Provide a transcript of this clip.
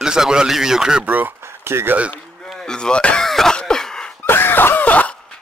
Looks like we're not leaving your crib, bro. Okay, guys. Let's vibe.